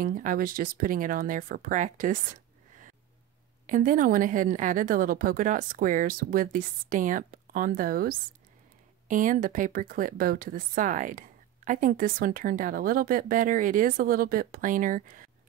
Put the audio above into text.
I was just putting it on there for practice. And then I went ahead and added the little polka dot squares with the stamp on those and the paper clip bow to the side. I think this one turned out a little bit better. It is a little bit plainer.